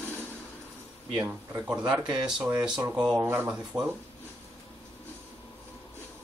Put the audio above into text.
Bien, recordar que eso es solo con armas de fuego.